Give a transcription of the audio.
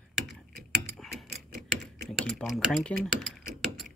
And keep on cranking.